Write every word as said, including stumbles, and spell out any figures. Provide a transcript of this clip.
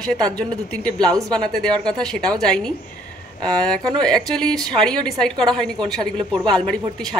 তার জন্য দু তিনটে ব্লাউজ বানাতে দেওয়ার কথা, সেটাও যায়নি। এখনও অ্যাকচুয়ালি শাড়িও ডিসাইড করা হয়নি কোন শাড়িগুলো পরবো। আলমারি ভর্তি শাড়ি।